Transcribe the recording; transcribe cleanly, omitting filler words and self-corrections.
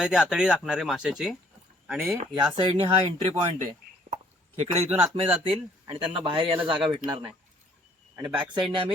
ते आतडी टाकणार आहे माशाची आणि या साईडने हा एंट्री पॉइंट आहे. खेकडे इथून आतमध्ये जातील आणि त्यांना बाहेर यायला जागा भेटणार नाही. आणि बॅक साईडने आम्ही.